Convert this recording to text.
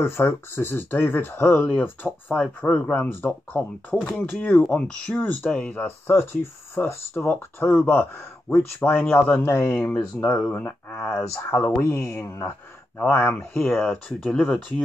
Folks, this is David Hurley of top5programs.com talking to you on Tuesday, the 31st of October, which by any other name is known as Halloween. Now, I am here to deliver to